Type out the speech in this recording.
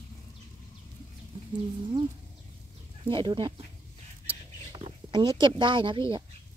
เนี่ยดูเนี่ย อันนี้เก็บได้นะพี่เนี่ย